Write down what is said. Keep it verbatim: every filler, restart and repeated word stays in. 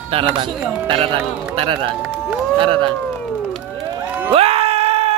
따라당 따라당 따라당 따라당. 와!